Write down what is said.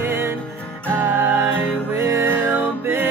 I will.